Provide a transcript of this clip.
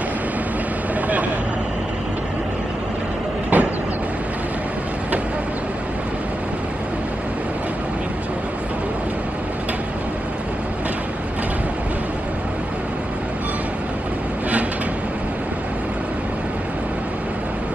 (no speech)